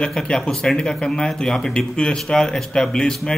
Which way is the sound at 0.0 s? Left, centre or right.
Centre.